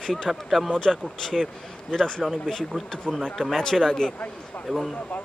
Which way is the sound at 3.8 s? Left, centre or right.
Centre.